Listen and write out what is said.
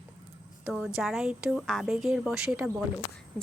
তো যারা একটু আবেগের বশে এটা বলো।